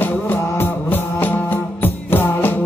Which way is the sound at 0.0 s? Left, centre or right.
Left.